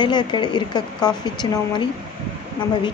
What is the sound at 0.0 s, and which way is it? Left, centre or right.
Speech, centre.